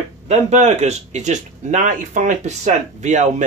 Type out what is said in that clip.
Them burgers is just 95% veal meat.